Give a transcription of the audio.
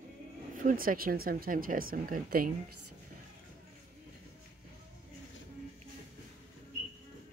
Food section sometimes has some good things.